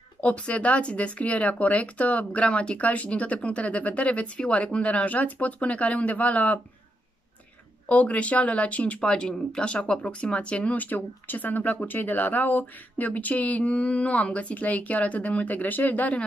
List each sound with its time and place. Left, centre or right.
0.2 s speech: left
7.9 s speech: left